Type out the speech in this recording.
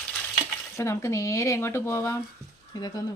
അപ്പോൾ നമുക്ക് നേരെ എങ്ങോട്ട് പോവാം? ഇതൊക്കെ ഒന്ന്.